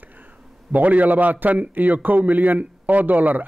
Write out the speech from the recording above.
121 milyan oo dollar.